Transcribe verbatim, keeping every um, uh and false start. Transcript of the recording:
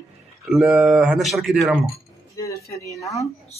هنا شراكي دايرة ما؟ دايرة الفرينة.